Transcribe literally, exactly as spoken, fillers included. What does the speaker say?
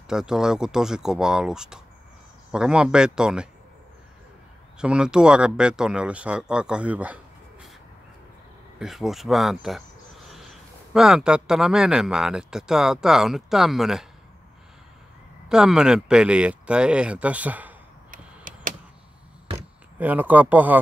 Täytyy olla joku tosi kova alusta. Varmaan betoni. Semmonen tuore betoni olisi aika hyvä. Jos vois vääntää. Vääntää tänä menemään, että tää, tää on nyt tämmönen, tämmönen peli, että eihän tässä ei ainakaan pahaa.